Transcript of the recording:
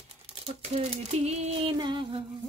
What could it be now?